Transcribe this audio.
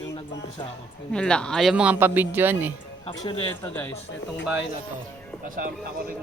Yung nag-umpisa ako. Wala, ayaw mo nga pabidyoan eh. Actually, ito guys, itong bahay na to, kasama ako rin.